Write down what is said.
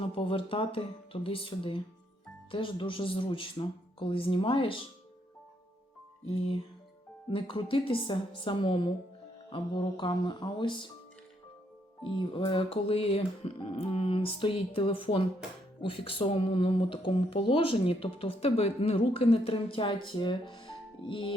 Повертати туди-сюди. Теж дуже зручно, коли знімаєш і не крутитися самому або руками, а ось. І коли стоїть телефон у фіксованому такому положенні, тобто в тебе ні руки не тремтять, і